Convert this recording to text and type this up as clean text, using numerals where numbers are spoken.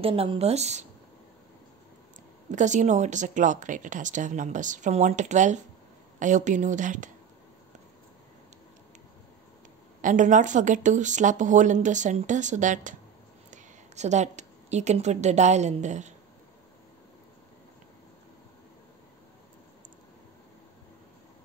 The numbers, because you know it is a clock, right? It has to have numbers from 1 to 12. I hope you know that. And do not forget to slap a hole in the center so that you can put the dial in there.